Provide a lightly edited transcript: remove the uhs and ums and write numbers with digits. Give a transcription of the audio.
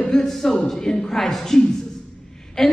A good soldier in Christ Jesus. And